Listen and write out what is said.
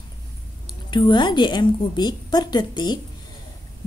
2 dm kubik per detik.